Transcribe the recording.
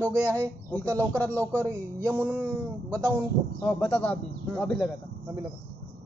हो गया है. इथं लवकरात लवकर ये म्हणून बताओ उनको. हो, बताता, अभी अभी लगाता. अभी लगा.